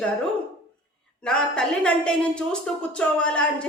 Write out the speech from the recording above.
గారు నా తల్లినంటే నేను చూస్తూ కూర్చోవాలా అని.